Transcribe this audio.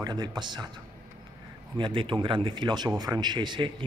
Del passato. Come ha detto un grande filosofo francese,